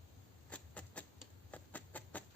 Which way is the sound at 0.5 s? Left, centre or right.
Left.